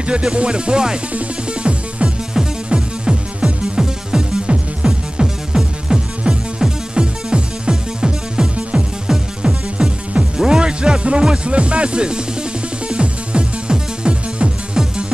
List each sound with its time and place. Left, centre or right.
0.0 s music: centre